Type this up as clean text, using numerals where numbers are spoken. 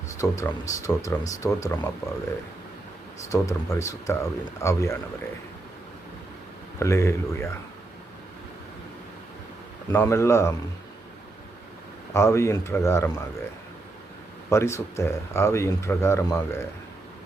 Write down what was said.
ஸ்தோத்திரம், ஸ்தோத்திரம், ஸ்தோத்திரம் அப்பாவே. ஸ்தோத்திரம் பரிசுத்த ஆவியானவரே. அல்லேலூயா. நாமெல்லாம் ஆவியின் பிரகாரமாக, பரிசுத்த ஆவியின் பிரகாரமாக.